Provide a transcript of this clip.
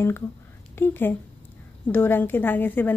को, ठीक है। दो रंग के धागे से बना।